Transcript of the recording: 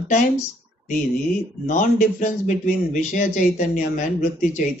Sometimes the non-difference between Vishaya Chaitanyam and Vritti Chaitanyam.